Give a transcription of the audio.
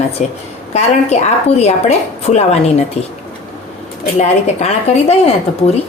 છે, કારણ કે આ પૂરી આપણે ફૂલાવાની નથી. એટલે આ રીતે કાણા કરી દઈએ ને તો પૂરી.